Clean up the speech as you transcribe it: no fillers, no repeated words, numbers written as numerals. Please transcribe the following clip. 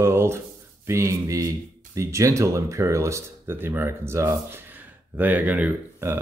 World, being the gentle imperialist that the Americans are, they are going to